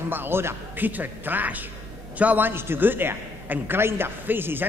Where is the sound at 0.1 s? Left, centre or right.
Right.